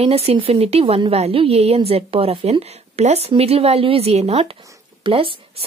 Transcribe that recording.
Minus infinity one value a n z power of n plus middle value is a naught plus.